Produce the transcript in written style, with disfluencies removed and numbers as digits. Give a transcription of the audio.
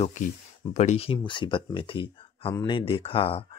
जो कि बड़ी ही मुसीबत में थी। हमने देखा।